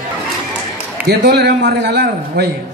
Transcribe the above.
10 dólares vamos a regalar, oye.